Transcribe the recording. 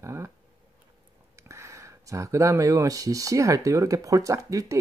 자, 그 다음에 이거는 CC 할 때 이렇게 폴짝 뛸 때.